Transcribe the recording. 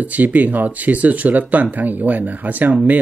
疾病哈，其实除了断糖以外呢，好像没有。